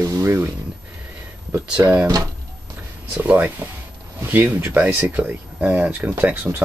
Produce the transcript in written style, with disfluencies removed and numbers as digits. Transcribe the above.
Ruin, but it's like huge basically. It's going to take some time.